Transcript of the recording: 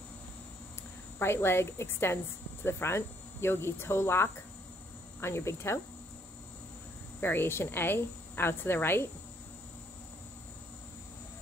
Right leg extends to the front. Yogi toe lock on your big toe. Variation A, out to the right.